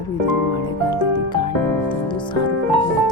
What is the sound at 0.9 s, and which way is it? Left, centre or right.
Music, centre.